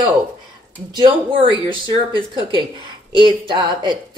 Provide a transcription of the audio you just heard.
Don't worry, your syrup is cooking. It's at